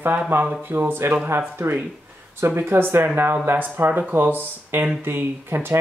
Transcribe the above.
5 molecules, it'll have 3. So because there are now less particles in the container,